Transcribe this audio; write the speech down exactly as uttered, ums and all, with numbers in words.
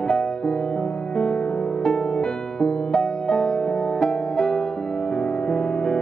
(no speech)